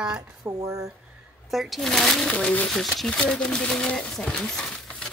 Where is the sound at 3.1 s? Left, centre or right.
Centre.